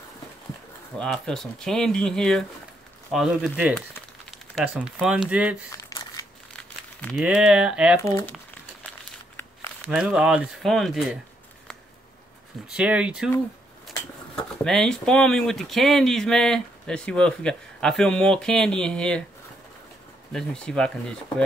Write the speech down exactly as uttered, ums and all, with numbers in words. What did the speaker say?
Well, I feel some candy in here. Oh, look at this. Got some Fun Dips. Yeah, apple. Man, look at all this Fun Dip. Some cherry too. Man, you spoil me with the candies, man. Let's see what else we got. I feel more candy in here. Let me see if I can just grab.